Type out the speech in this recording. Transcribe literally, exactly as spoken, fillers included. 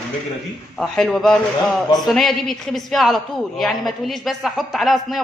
المجرة دي. آه حلوة بقى. آه الصينية دي بيتخبز فيها على طول، يعني ما تقوليش بس أحط عليها صينية.